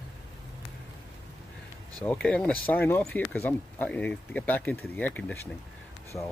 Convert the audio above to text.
So, okay, I'm going to sign off here because I have to get back into the air conditioning. So.